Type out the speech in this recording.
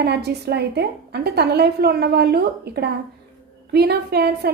ఎనర్జీస్లో అయితే అంటే తన లైఫ్లో ఉన్న వాళ్ళు ఇక్కడ queen of wands.